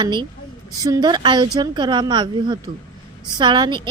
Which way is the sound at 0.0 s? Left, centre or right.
Centre.